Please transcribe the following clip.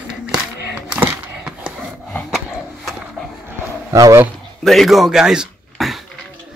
Oh well, there you go, guys.